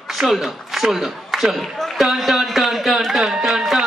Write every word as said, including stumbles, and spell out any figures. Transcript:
Shoulder, shoulder, shoulder. Turn, turn, turn, turn, turn, turn, turn.